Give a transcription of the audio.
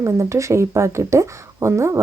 എന്നിട്ട് ഷേപ്പാക്കിയിട്ട് ഒന്ന്